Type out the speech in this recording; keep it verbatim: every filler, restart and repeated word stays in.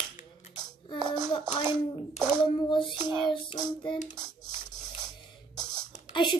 Uh, the iron golem was here or something. I should.